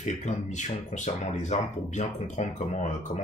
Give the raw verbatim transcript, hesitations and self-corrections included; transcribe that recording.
Fait plein de missions concernant les armes pour bien comprendre comment, euh, comment.